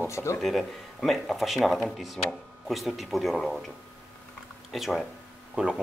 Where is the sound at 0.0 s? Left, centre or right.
Left.